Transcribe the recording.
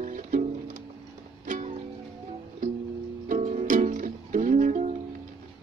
(no speech)